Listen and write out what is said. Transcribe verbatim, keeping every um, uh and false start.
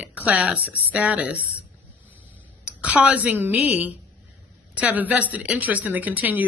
Class status, causing me to have a vested interest in the continued